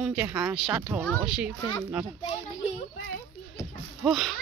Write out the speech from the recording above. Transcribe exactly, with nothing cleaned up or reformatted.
Chỉ hà sát thổ nó xí bên nó.